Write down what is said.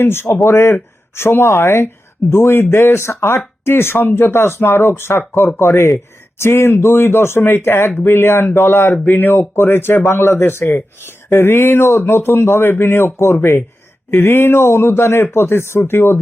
সফরের সময় দুই দেশ ৮টি সমঝোতা স্মারক স্বাক্ষর করে। চীন 2.1 বিলিয়ন ডলার বিনিয়োগ করেছে বাংলাদেশে। ঋণ ও নতুনভাবে বিনিয়োগ করবে। ঋণ ও অনুদানের প্রতিশ্রুতিও।